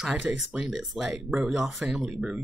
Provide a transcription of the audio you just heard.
Try to explain this, like, bro, y'all family, bro.